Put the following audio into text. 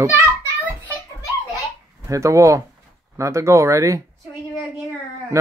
Nope. No, that was hit the minute. Hit the wall. Not the goal. Ready? Should we do it again or?